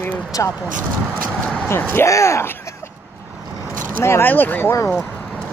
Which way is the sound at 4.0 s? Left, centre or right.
Left.